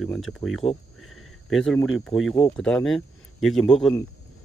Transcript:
먼저 보이고, 배설물이 보이고, 그 다음에 여기 먹은